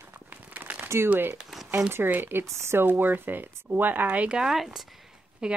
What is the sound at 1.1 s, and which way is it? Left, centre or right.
Speech, right.